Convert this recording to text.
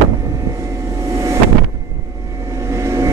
(no speech)